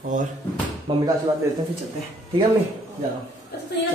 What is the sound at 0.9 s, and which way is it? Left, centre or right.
Speech, centre.